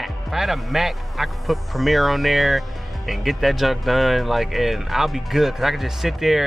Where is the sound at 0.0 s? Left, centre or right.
Centre.